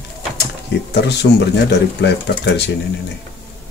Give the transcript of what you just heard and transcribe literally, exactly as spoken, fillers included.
Heater sumbernya dari playback dari sini nih, nih.